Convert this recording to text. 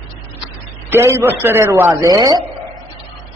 23 বছরের ওয়াজে।